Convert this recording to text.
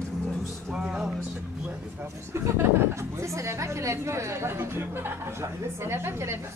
Tout soir, Tu sais, c'est là-bas qu'elle a vu. C'est là-bas qu'elle a vu.